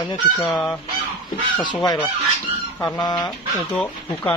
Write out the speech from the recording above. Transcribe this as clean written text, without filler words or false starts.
Juga sesuai lah, karena untuk bukan.